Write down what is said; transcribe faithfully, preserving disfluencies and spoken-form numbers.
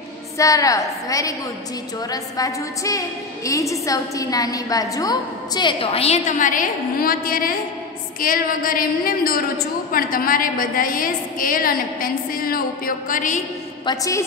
સરસ, very good. જે ચોરસ બાજુ છે એ જ સૌથી નાની બાજુ છે. તો અહીંયા તમારે, હું અત્યારે સ્કેલ વગર એમને એમ દોરું છું, પણ તમારે બધાએ સ્કેલ અને પેન્સિલનો ઉપયોગ કરી પછી.